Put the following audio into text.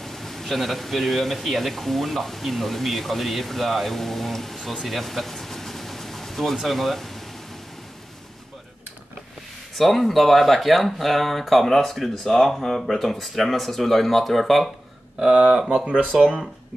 Generelt brød med hele korn da, inneholder mye kalorier, for det er jo så å si rent fett. Så holde seg unna det. Sånn, da var jeg back igjen. Kameraet skrudde seg av. Ble tom for strøm mens jeg sto og lagde mat i hvert fall. Maten ble sånn.